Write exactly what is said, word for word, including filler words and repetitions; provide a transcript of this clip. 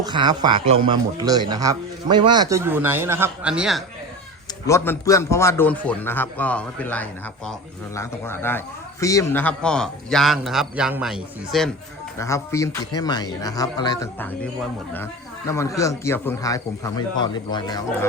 กค้าฝากเรามาหมดเลยนะครับ ไม่ว่าจะอยู่ไหนนะครับ อันเนี้ย รถมันเปื้อนเพราะว่าโดนฝนนะครับ ก็ไม่เป็นไรนะครับ ก็ล้างทำความสะอาดได้ ฟิล์มนะครับพ่อยางนะครับ ยางใหม่สี่เส้นนะครับ ฟิล์มติดให้ใหม่นะครับ อะไรต่างๆเรียบร้อยหมดนะน้ำมันเครื่องเกียร์เฟืองท้ายผมทำให้พ่อเรียบร้อยแล้วนะครับ